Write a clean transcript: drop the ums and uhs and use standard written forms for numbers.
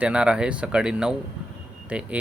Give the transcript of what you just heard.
येणार आहे सकाळी 9 ते 1.